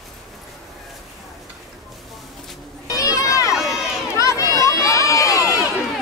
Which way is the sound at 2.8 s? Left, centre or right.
Left.